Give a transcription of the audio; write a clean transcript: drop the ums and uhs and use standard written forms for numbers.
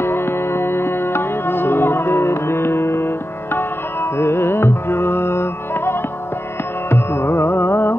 सुन ले जो।